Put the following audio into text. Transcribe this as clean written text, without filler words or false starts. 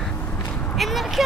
And look